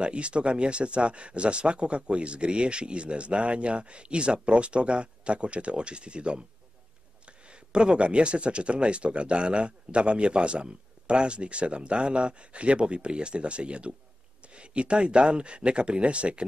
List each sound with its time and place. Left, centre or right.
0.0 s speech: right